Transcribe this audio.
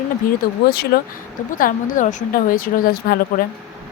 ভিড় তবুও ছিল, তবু তার মধ্যে দর্শনটা হয়েছিল জাস্ট ভালো করে।